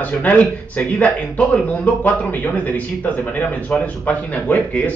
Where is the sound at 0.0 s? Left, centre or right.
Left.